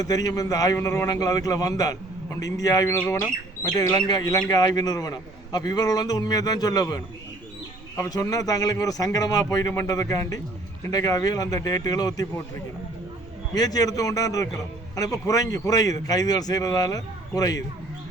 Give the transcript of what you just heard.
தெரியும், இந்த ஆய்வு நிறுவனங்கள் அதுக்குள்ள வந்தால் ஒன்று இந்திய ஆய்வு நிறுவனம், மற்ற இலங்கை ஆய்வு நிறுவனம். அப்போ இவர்கள் வந்து உண்மையை தான் சொல்ல வேணும். அப்போ சொன்னால் தங்களுக்கு ஒரு சங்கடமாக போயிடுமன்றதுக்காண்டி இன்றைக்கு அவியல் அந்த டேட்டுகளை ஒத்தி போட்டிருக்கிறோம். முயற்சி எடுத்து கொண்டான் இருக்கிறோம். ஆனால் இப்போ குறையுது, கைதுகள் செய்கிறதால குறையுது.